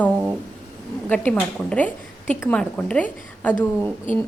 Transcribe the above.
ಗಟ್ಟಿ ಮಾಡಿಕೊಂಡ್ರೆ, ತಿಕ್ ಮಾಡಿಕೊಂಡ್ರೆ ಅದು.